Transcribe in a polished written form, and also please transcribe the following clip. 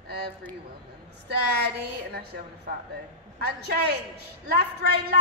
Every woman. Steady, unless you're having a fat day. And change. Left rein, left.